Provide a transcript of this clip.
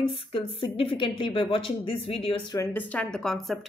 Skills significantly by watching these videos to understand the concept.